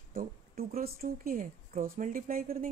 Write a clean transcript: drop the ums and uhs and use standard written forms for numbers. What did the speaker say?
तो 2 क्रॉस 2 की है, क्रॉस मल्टीप्लाई कर देंगे।